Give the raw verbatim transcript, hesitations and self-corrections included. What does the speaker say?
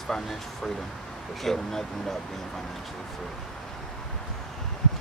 Financial freedom. You can't For sure. do nothing without being financially free.